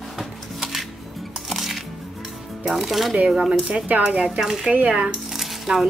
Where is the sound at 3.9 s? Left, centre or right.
Right.